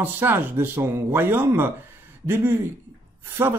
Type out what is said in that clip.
Sages de son royaume de lui fabriquer.